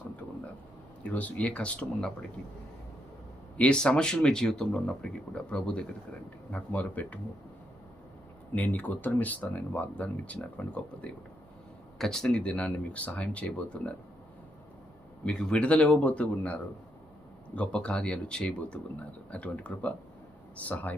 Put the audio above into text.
చేసుకుంటూ ఉన్నారు. ఈరోజు ఏ కష్టం ఉన్నప్పటికీ, ఏ సమస్యలు మీ జీవితంలో ఉన్నప్పటికీ కూడా ప్రభు దగ్గరికి రండి. నాకు మొరపెట్టుము, నేను నీకు ఉత్తరం ఇస్తానని వాగ్దానం ఇచ్చినటువంటి గొప్ప దేవుడు ఖచ్చితంగా ఈ దినాన్ని మీకు సహాయం చేయబోతున్నారు, మీకు విడుదల ఇవ్వబోతూ ఉన్నారు, గొప్ప కార్యాలు చేయబోతూ ఉన్నారు. అటువంటి కృప సహాయం.